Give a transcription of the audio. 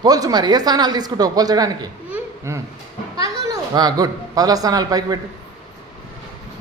పోల్చు మరి, ఏ స్థానాలు తీసుకుంటావు పోల్చడానికి? పదులు. గుడ్. పదుల స్థానాలు పైకి పెట్టు.